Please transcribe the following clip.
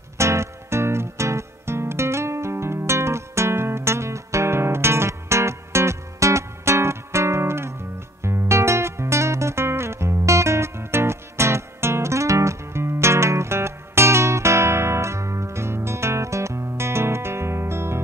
(no speech)